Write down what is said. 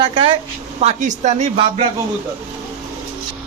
টাকায় পাকিস্তানি বাবরা কবুতর।